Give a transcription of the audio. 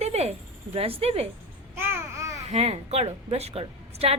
দেবে? ব্রাশ দেবে? হ্যাঁ, করো, ব্রাশ করো, স্টার্ট।